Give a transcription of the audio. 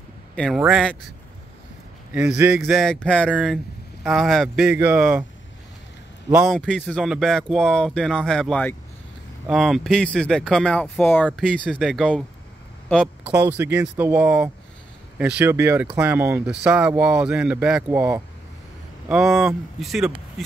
In racks, in zigzag pattern. I'll have big long pieces on the back wall. Then I'll have like pieces that come out far, pieces that go up close against the wall, and she'll be able to climb on the side walls and the back wall. You see